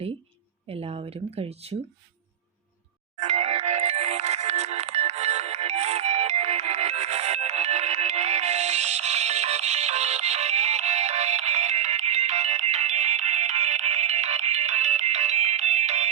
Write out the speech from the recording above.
എല്ലാവരും കഴിച്ചു.